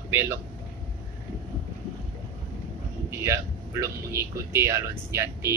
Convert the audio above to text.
Belok, tidak belum mengikuti haluan sejati.